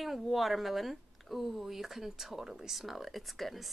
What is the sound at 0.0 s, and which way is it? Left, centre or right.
Speech, centre.